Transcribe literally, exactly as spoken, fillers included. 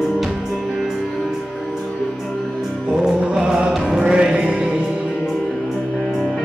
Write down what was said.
Oh, I pray.